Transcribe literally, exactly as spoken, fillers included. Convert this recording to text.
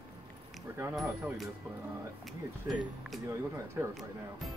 Rick, I don't know how to tell you this, but uh, you need to shave, because you know, you look like a terrorist right now.